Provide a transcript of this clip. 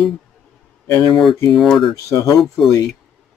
and in working order. So hopefully